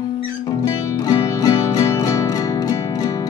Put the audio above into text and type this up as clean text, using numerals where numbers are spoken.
(no speech)